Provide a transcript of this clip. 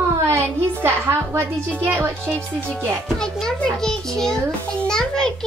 And he's got how? What did you get? What shapes did you get? I never get you. I never.